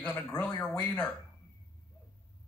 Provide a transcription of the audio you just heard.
You're going to grill your wiener.